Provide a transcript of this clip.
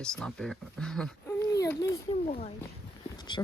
Снапі. Нет, не снимай.